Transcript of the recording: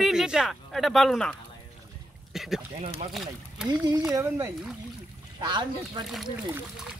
এটা ভালো না। ইজি ইজি হেবেন ভাই, ইজি ইজি 100%।